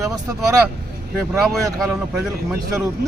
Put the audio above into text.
వ్యవస్థ ద్వారా రేపు రాబోయే కాలంలో ప్రజలకు మంచి జరుగుతుంది.